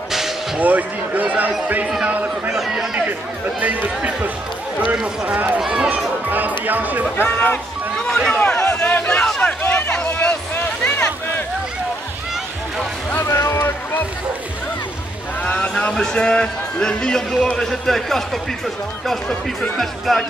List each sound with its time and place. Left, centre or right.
0.6 s speech: right
2.5 s speech: centre
3.1 s speech: right
6.6 s speech: right
7.2 s music: centre
8.6 s a sound: centre
9.6 s a sound: left
13.2 s speech: left
15.4 s a man's voice: centre
19.8 s speech: centre